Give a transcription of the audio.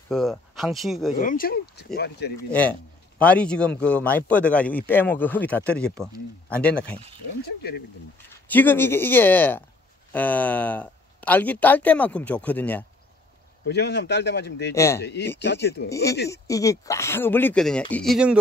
그 항시 그 엄청 발이 째리비. 예. 발이 지금 그 많이 뻗어가지고 이 빼면 그 흙이 다 떨어져 버. 안 된다 카이. 엄청 째리비. 지금 이게 딸기 딸 때만큼 좋거든요. 어지간한 사람 딸 때만 지금 되지. 예. 이 자체도 이게 꽉 어블리거든요. 이 정도.